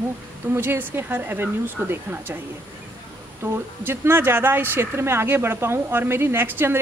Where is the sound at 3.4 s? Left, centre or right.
Right.